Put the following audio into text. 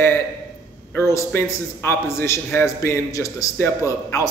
That Errol Spence's opposition has been just a step up.